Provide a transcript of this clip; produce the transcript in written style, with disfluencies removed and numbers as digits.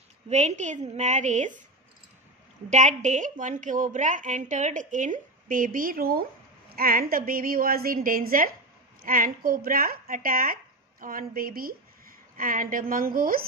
Went his marriage. That day one cobra entered in baby room and the baby was in danger, and cobra attacked on baby and mongoose.